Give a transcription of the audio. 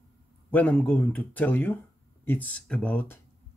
When I'm going to tell you, it's about